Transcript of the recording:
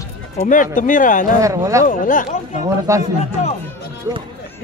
Omer, tumira. Omer, wala. Oh, wala. Nakuha na Kasi.